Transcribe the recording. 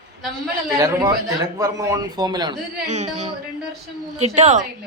നമ്മളെല്ലാരും കൂടി പോയതാ. തിലക് വർമ്മ ഓൺ ഫോമിലാണ്. ഇത് 2 വർഷം 3 കിട്ടോ? വർഷം.